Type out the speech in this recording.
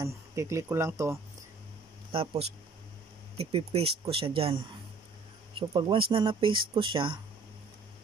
Kiklik ko lang to. Tapos, ipipaste ko siya dyan. So, pag once na na-paste ko siya,